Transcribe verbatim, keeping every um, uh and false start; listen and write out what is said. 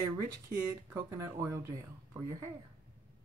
A Rich Kid coconut oil gel for your hair.